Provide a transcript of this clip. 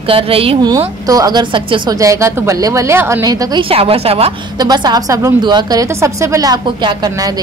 कर रही हूँ। तो अगर सक्सेस हो जाएगा तो बल्ले बल्ले, और नहीं तो कोई शाबा शाबा। तो बस आप सब लोग दुआ करें। तो सबसे पहले आपको क्या करना है,